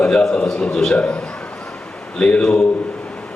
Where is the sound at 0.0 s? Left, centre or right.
Centre.